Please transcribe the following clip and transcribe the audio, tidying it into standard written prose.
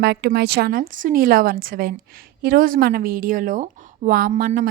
Back to my channel Suneela 17. ఈరోజు మన వీడియోలో వామన్నం.